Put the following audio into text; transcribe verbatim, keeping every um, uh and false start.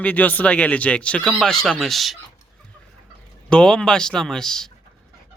Videosu da gelecek. Çıkım başlamış. Doğum başlamış.